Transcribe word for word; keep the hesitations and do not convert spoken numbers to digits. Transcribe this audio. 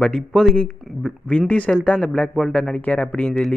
But இப்போதைக்கு Vin Diesel தான் அந்த பிளாக் போல்ட்டை நடிக்கார் அப்படின்னு.